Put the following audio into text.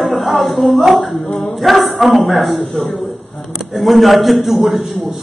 How it's gonna look? Yes, I'm a master builder. And when I get through with it, you will